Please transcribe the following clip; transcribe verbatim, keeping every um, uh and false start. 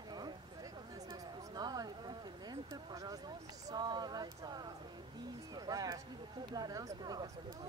In smo spoznavali kontinente, pa razne visove, pa razne jedi in smo pač šli v kuhinjo dejansko nekaj skuhat.